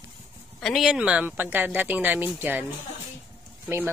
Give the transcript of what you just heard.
Ano yan, ma'am? Pagkadating namin dyan, may mga